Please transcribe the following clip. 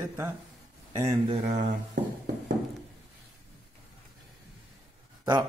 Τα έντερα. Τα